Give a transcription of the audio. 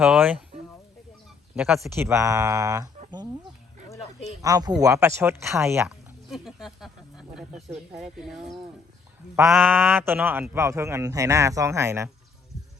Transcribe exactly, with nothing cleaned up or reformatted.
เฮ้ย เดี๋ยวเขาสิคิดว่า เอาผัวประชดใครอ่ะ บ่ได้ประสูติไผได้พี่น้อง ป้าตัวเนาะอันเว้าเทิงอันไหหน้าซองไห้นะ